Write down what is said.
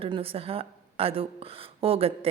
ಸಹ ಅದು ಹೋಗುತ್ತೆ.